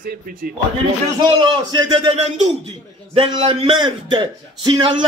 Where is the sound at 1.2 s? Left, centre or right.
Centre.